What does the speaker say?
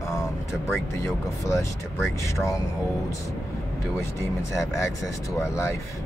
To break the yoke of flesh, to break strongholds through which demons have access to our life.